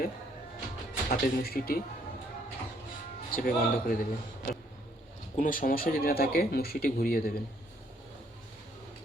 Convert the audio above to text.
হাতের মুষ্টিটি চেপে বন্ধ করে দেবেন। আর কোনো সমস্যা যদি না থাকে মুষ্টিটি ঘুরিয়ে দেবেন।